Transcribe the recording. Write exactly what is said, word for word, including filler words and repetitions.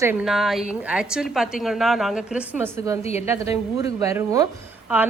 Time நான் actually பார்த்தீங்கன்னா நாங்கள் கிறிஸ்மஸுக்கு வந்து எல்லா தடவையும் ஊருக்கு வருவோம். ஆனால்.